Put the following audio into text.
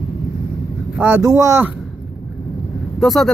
Dua, dosa de.